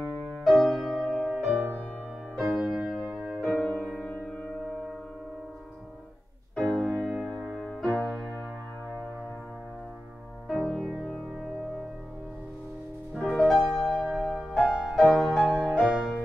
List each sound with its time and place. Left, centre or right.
0.3 s music: centre
1.5 s music: right
2.5 s music: centre
2.9 s music: centre
6.7 s music: centre
7.3 s music: centre
7.6 s music: centre
10.5 s music: centre
13.2 s music: centre
14.7 s music: centre